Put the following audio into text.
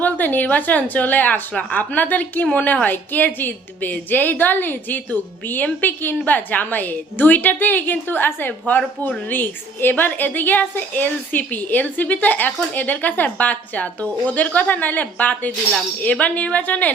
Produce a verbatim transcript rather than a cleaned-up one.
বলতে নির্বাচন চলে আসলো, আপনাদের কি মনে হয় কে জিতবে? যেই দলই জিতুক, বিএনপি কিংবা জামায়াত, দুইটাতেই কিন্তু আছে ভরপুর রিস্ক। এবার এদিকে আছে এলসিপি, এলসিপি তো এখন এদের কাছে বাচ্চা, তো ওদের কথা নাইলে বাদে দিলাম। এবার নির্বাচনে।